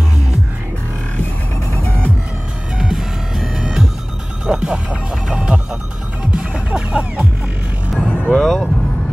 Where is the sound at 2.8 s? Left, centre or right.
Centre.